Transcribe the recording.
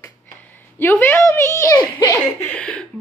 You feel me?